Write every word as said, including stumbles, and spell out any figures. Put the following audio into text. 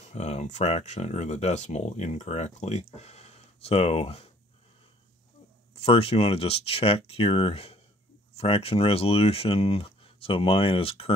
um, fraction or the decimal incorrectly. So first you want to just check your fraction resolution. So mine is currently